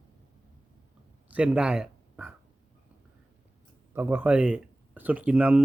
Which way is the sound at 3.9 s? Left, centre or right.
Centre.